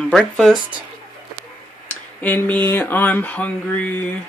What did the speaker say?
Breakfast. And me, I'm hungry.